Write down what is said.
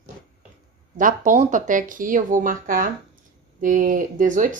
Da ponta até aqui, eu vou marcar de 18